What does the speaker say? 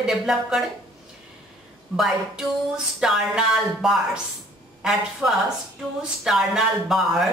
Develop করে? By two sternal buds. At first two sternal buds.